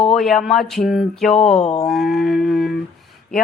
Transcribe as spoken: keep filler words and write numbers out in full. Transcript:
యమచింత్యో.